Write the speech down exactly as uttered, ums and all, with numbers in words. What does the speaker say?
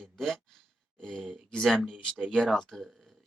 E, gizemli işte yeraltı.